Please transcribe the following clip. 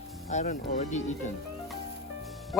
Iron already eaten.